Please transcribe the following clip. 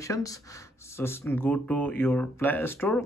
So go to your Play Store.